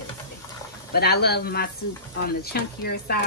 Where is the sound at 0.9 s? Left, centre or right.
Left.